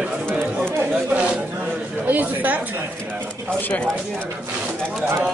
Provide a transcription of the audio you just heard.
I use effect. Sure.